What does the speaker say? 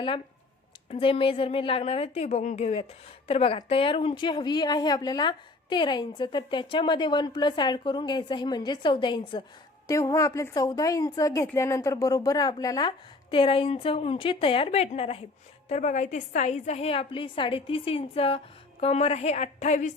जे मेजरमेंट लागणार आहे ते बघून घेऊयात. तर बघा, तयार उंची हवी आहे आपल्याला 13 इंच, तर त्याच्यामध्ये 1 प्लस ॲड करून घ्यायचं आहे, म्हणजे 14 इंच. तेव्हा आपल्याला 14 इंच घेतल्यानंतर बरोबर आपल्याला 13 इंच उंची तयार भेटणार आहे. तर बघा, इथे साईज आहे आपली 30.5 इंच, कमर आहे 28.